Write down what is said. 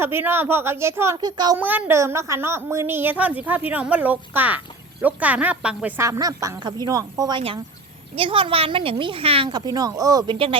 ค่ะพี่น้อง พ้อกับยายทอนคือเก่าเหมือนเดิมเนาะค่ะเนาะ มื้อนี้ยายทอนสิพาพี่น้องมาหลกกล้า หลกกล้านาปังไปซามนาปังค่ะพี่น้อง เพราะว่าหยัง ยายทอนหว่านมันยังมีห่างค่ะพี่น้อง เป็นจั่งใด